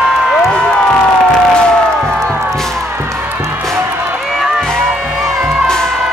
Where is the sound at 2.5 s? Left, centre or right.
Centre.